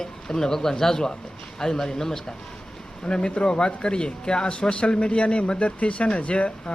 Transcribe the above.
તમને ભગવાન ઝાઝો આપે. આવી મારી નમસ્કાર. અને મિત્રો, વાત કરીએ કે આ સોશિયલ મીડિયાની મદદથી છે ને જે